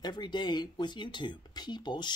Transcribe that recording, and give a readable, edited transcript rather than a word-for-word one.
Every day with YouTube, people